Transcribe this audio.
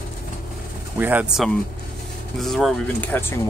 We had some, this is where we've been catching